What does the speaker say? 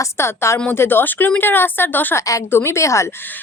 রাস্তা, তার মধ্যে 10 কিলোমিটার রাস্তার দশা একদমই বেহাল।